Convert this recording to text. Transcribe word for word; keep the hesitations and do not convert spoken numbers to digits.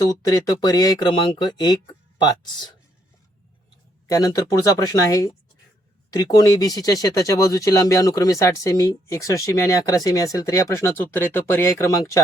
उत्तर येतं पर्याय क्रमांक एक, पाच. त्यानंतर पुढचा प्रश्न आहे, त्रिकोण एबीसीच्या शेताच्या बाजूची लांबी अनुक्रमे साठ सेमी, एकसष्ट सेमी आणि अकरा सेमी असेल तर या प्रश्नाचं उत्तर येतं पर्याय क्रमांक चार.